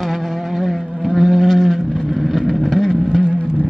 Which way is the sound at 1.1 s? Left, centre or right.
Centre.